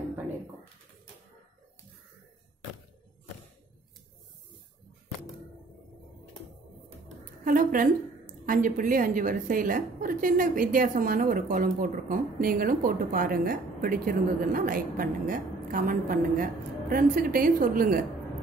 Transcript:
பண்ணியிருக்கோம். Hello friends, 5.5 வரிசையில் ஒரு சின்ன வித்தியாசமான ஒரு கோலம் போட்டிருக்கோம். நீங்களும் போட்டு பாருங்கள். பிடிச்சிருந்ததுன்னா லைக் பண்ணுங்கள், கமெண்ட் பண்ணுங்கள், ஃப்ரெண்ட்ஸுக்கிட்டையும் சொல்லுங்கள்.